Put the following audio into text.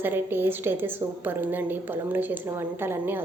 సరే టేస్ట్ అయితే సూపర్ ఉందండి. పొలంలో చేసిన వంటలన్నీ.